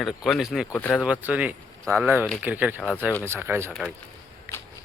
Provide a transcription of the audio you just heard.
कोणीच नाही, कुत्र्याचं बच्चो नाही. चाललाय म्हणे क्रिकेट खेळायचं आहे म्हणे सकाळी सकाळी.